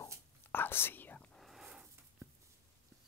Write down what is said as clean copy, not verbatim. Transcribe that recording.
Hacía.